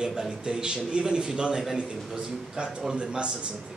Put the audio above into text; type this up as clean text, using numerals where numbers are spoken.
Rehabilitation, even if you don't have anything, because you cut all the muscles and things.